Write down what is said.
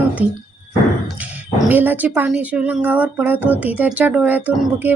होती. बेलाची पाने शिवलिंगावर पडत होती. त्याच्या डोळ्यातून बुके.